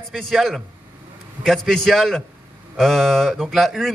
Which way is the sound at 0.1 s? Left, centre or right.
Centre.